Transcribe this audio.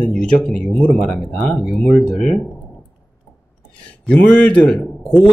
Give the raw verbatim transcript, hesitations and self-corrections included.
유적지는 유물을 말합니다. 유물들. 유물들, 고.